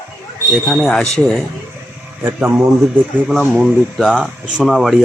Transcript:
এখানে আসে একটা মন্দির দেখতে পেলাম। মন্দিরটা সোনাবাড়ি।